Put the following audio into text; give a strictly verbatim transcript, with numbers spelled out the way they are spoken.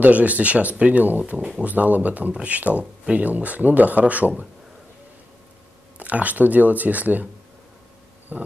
Даже если сейчас принял, вот узнал об этом, прочитал, принял мысль, ну да, хорошо бы. А что делать, если